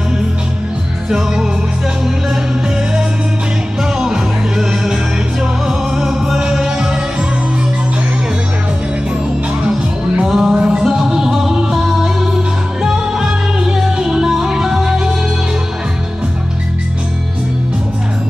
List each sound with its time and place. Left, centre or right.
1.1 s music: centre
4.0 s music: centre
6.6 s music: right
10.2 s music: centre